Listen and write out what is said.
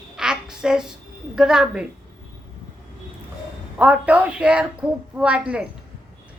Axis ग्रामीण. Auto share खूप वाढलेत.